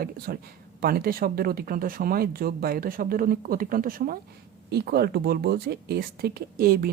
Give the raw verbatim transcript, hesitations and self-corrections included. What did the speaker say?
Sorry, পানিতে শব্দের অতিক্রান্ত সময় যোগ বায়ুতে শব্দের অতিক্রান্ত সময় ইকুয়াল টু বলবো যে এস থেকে এ।